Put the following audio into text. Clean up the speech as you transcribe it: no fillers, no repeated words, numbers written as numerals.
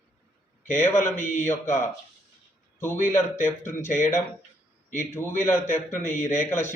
కేవలం ఈ యొక్క టూ వీలర్ థెఫ్ట్ను చేయడం, ఈ టూ వీలర్ థెఫ్ట్ని ఈ రేకల.